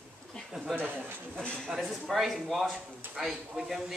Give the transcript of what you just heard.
But because it's praise and worship. Hey, we come.